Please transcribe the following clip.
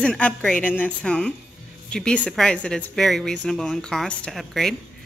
There's an upgrade in this home. You'd be surprised that it's very reasonable in cost to upgrade.